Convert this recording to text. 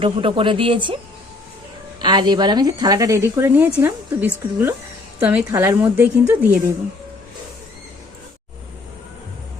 ফুটো ফুটো করে দিয়েছি। আর এবার আমি যে থালাটা রেডি করে নিয়েছিলাম, তো বিস্কুটগুলো তো আমি থালার মধ্যেই কিন্তু দিয়ে দেব।